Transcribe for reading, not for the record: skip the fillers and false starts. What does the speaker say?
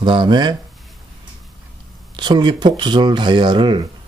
그 다음에 솔기폭 조절 다이얼을